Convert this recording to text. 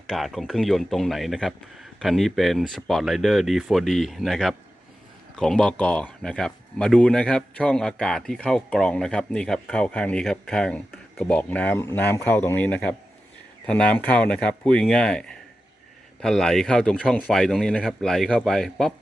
ากาศของเครื่องยนต์ตรงไหนนะครับ คันนี้เป็น Sport Rider D4D นะครับ ของบกนะครับ มาดูนะครับช่องอากาศที่เข้ากรองนะครับนี่ครับเข้าข้างนี้ครับข้างกระบอกน้ำน้ำเข้าตรงนี้นะครับ ถ้าน้ำเข้านะครับพูดง่ายๆถ้าไหลเข้าตรงช่องไฟตรงนี้นะครับ ไหลเข้าไปป๊อป